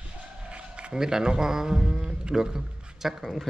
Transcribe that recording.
Không biết là nó có được không, chắc cũng phải.